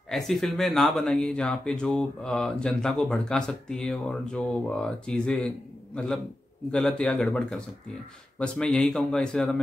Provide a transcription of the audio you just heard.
ऐसी फिल्में ना बनाइए जहाँ पे जो जनता को भड़का सकती है और जो चीज़ें मतलब गलत या गड़बड़ कर सकती है। बस मैं यही कहूँगा, इससे ज़्यादा मैं।